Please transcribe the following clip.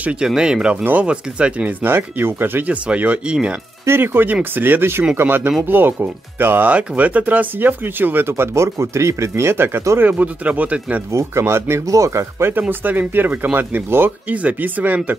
Пишите name равно восклицательный знак и укажите свое имя. Переходим к следующему командному блоку. Так, в этот раз я включил в эту подборку три предмета, которые будут работать на двух командных блоках, поэтому ставим первый командный блок и записываем такую